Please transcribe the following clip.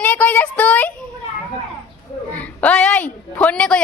নিয়ে কই যাস তুই? ওই ওই ফোন নিয়ে কই?